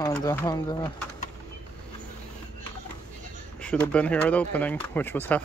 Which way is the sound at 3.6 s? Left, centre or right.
Centre.